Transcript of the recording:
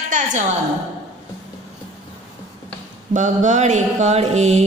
કરતા જવાનું. બગડ એકડ.